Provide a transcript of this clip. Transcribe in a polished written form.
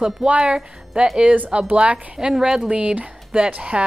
Clip wire that is a black and red lead that